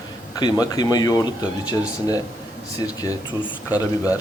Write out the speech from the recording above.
Kıymayı yoğurduk tabii. İçerisine sirke, tuz, karabiber.